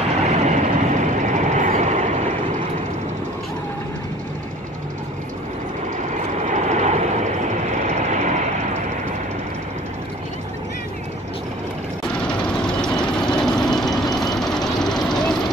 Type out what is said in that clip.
(no speech)